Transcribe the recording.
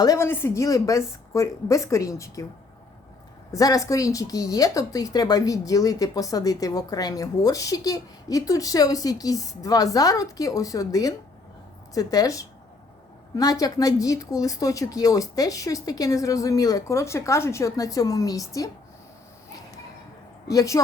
Але вони сиділи без корінчиків. Зараз корінчики є, тобто їх треба відділити, посадити в окремі горщики. І тут ще ось якісь два зародки, ось один. Це теж натяк на дітку, листочок є, ось теж щось таке незрозуміле. Коротше кажучи, от на цьому місці, якщо